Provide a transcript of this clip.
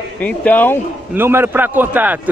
Então, número para contato.